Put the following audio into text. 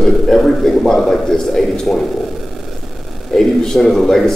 If everything about it like this, the 80-20 rule. 80% of the legacy.